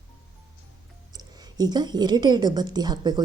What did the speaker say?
ಈಗ ಎರಡೆರಡು ಬತ್ತಿ ಹಾಕಬೇಕು.